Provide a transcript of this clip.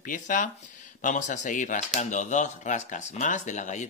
Pieza. Vamos a seguir rascando dos rascas más de la galleta.